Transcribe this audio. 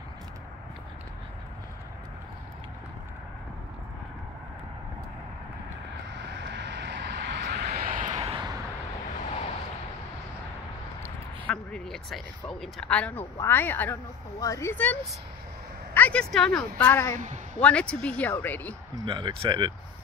I'm really excited for winter. I don't know why. I don't know for what reasons. I just don't know, but I wanted to be here already. I'm not excited.